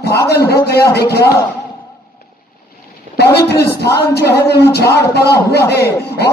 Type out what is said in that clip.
पागल हो गया है क्या? पवित्र स्थान जो है वो उजाड़ पड़ा हुआ है।